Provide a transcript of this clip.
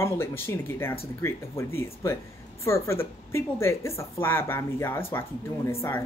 I'm gonna let Machina get down to the grit of what it is. But for the people that, it's a fly by me, y'all. That's why I keep doing this. Sorry.